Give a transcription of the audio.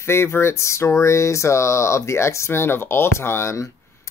Favorite stories of the X-Men of all time.